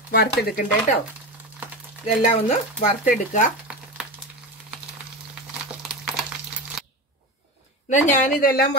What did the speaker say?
വറുത്തെടുക്കണ്ടേ കേട്ടോ. ഇതെല്ലാം ഒന്ന് വറുത്തെടുക്കുക. എന്നാൽ ഞാനിതെല്ലാം